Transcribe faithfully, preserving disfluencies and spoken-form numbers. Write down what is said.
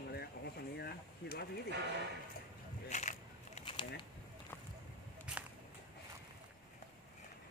มาเลยออกมาฝั่งนี้นะขีดร้อยฝั่งนี้สิขีดร้อย เห็นไหม